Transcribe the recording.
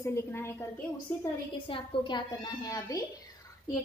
से लिखना है करके, उसी तरीके से आपको क्या करना है, अभी ये।